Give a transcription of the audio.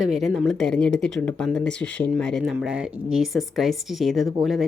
പേരെ നമ്മൾ തിരഞ്ഞെടുത്തിട്ടുണ്ട്, 12 ശിഷ്യന്മാരെ. നമ്മുടെ ജീസസ് ക്രൈസ്റ്റ് ചെയ്തതുപോലെ തന്നെ.